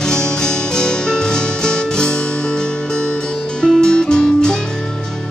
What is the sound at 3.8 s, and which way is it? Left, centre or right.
Music, centre.